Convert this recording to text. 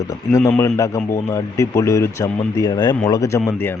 ഇന്ന് നമ്മൾ ഉണ്ടാക്കാൻ പോകുന്ന അടിപൊളി ഒരു ചമ്മന്തിയാണ്, മുളക് ചമ്മന്തിയാണ്.